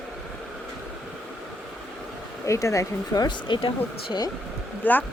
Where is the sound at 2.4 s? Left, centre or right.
Left.